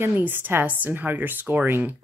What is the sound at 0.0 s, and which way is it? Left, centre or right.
Speech, right.